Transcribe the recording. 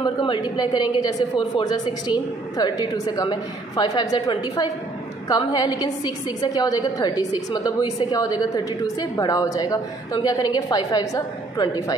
Number को multiply करेंगे, जैसे 4 4 ज़ा 16, 32 से कम है, 5 5 ज़ा 25 कम है, लेकिन 6 6 क्या हो जाएगा 36, मतलब वो इससे क्या हो जाएगा 32 से बड़ा हो जाएगा। तो हम क्या करेंगे 5 5 ज़ा 25।